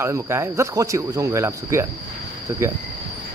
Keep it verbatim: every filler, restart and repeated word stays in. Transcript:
Lên một cái rất khó chịu cho người làm sự kiện sự kiện.